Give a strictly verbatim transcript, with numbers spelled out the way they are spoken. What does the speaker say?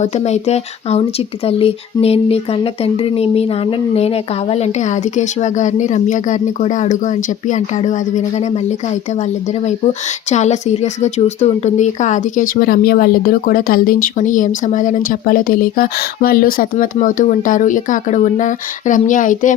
గౌతమ్ అయితే అవును చిట్టి తల్లి, నేను నీ కన్న తండ్రిని, మీ నాన్నని నేనే, కావాలంటే ఆదికేశవ గారిని రమ్య గారిని కూడా అడుగు అని చెప్పి అంటాడు. అది వినగానే మల్లిక అయితే వాళ్ళిద్దరి వైపు చాలా సీరియస్గా చూస్తూ ఉంటుంది. ఇక ఆదికేశవ రమ్య వాళ్ళిద్దరూ కూడా తలదించుకొని ఏం సమాధానం చెప్పాలో తెలియక వాళ్ళు సతమతమవుతూ ఉంటారు. ఇక అక్కడ ఉన్న రమ్య అయితే.